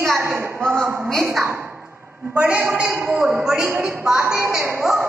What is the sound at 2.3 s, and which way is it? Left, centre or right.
Speech, right.